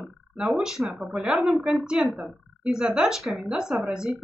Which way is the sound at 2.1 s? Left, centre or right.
Centre.